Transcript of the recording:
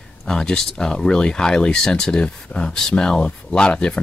Just a really highly sensitive smell of a lot of different